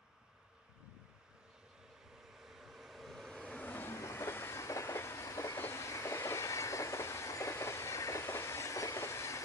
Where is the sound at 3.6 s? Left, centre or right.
Left.